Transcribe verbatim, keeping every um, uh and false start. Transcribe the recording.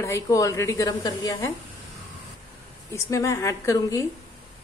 कढ़ाई को ऑलरेडी गरम कर लिया है। इसमें मैं ऐड करूंगी।